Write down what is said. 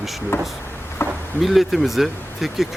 Düşünüyoruz. Milletimize Tekke.